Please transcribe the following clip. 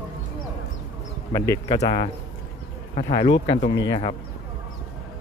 บัณฑิตก็จะ มาถ่ายรูปกันตรงนี้ครับ